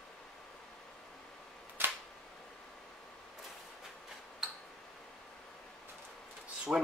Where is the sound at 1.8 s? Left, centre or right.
Right.